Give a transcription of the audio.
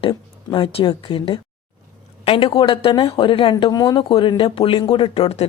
മാറ്റി വെക്കുന്നുണ്ട്. അതിന്റെ കൂടെ തന്നെ ഒരു 2-3 കുരുന്റെ പുളിയും കൂടെ ഇട്ട് കൊടുത്തിട്ടുണ്ട്.